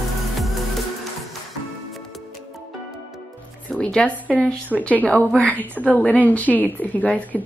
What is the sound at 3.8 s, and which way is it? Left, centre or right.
A woman's voice, left.